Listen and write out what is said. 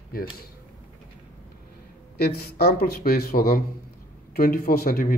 Yes, it's ample space for them, 24 cm.